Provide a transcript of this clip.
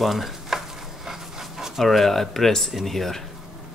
One area I press in here.